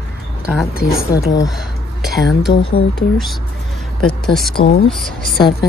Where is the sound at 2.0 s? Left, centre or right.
Centre.